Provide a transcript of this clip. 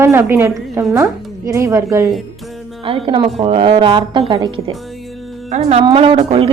அப்படின்னு எடுத்துக்கிட்டோம்னா இறைவர்கள், அதுக்கு நமக்கு ஒரு அர்த்தம் கிடைக்குது. ஆனால் நம்மளோட கொள்கை.